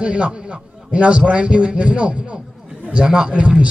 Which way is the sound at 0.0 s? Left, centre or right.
Right.